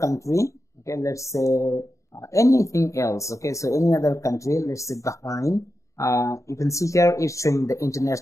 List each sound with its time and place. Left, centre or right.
0.0 s speech: left